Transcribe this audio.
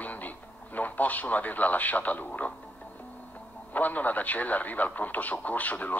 Quindi non possono averla lasciata loro. Quando Nadacella arriva al pronto soccorso dello